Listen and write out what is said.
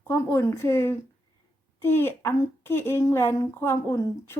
ความอุ่นคือ ที่อังกฤษแลนด์ความอุ่น